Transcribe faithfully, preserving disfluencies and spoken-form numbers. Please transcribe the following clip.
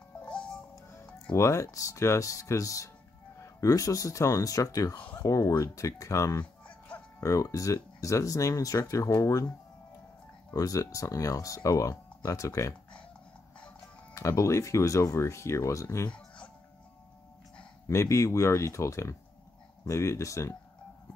Let's just, because we were supposed to tell Instructor Horward to come, or is it, is that his name, Instructor Horward? Or is it something else? Oh well, that's okay. I believe he was over here, wasn't he? Maybe we already told him. Maybe it just didn't.